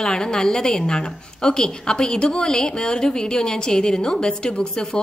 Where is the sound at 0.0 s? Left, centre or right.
Centre.